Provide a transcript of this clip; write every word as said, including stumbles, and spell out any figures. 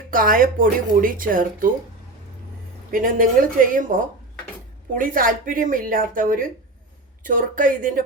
കായപ്പൊടി കൂടി ചേർത്തു. പിന്നെ നിങ്ങൾ ചെയ്യുമ്പോൾ പുളി താല്പര്യമില്ലാത്തവർ ചൊറുക്ക ഇതിന്റെ.